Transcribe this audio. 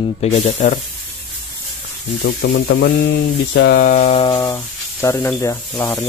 PGZR. Untuk teman-teman bisa cari nanti ya laharnya.